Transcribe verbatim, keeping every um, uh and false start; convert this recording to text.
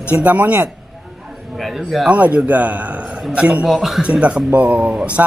Cinta monyet? Enggak juga. Oh, enggak juga. Cinta kebo. Cinta kebo.